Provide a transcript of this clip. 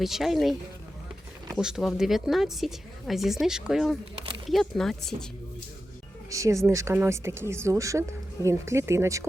Звичайний коштував 19, а зі знижкою 15. Ще знижка на ось такий зошит. Він в клітиночку.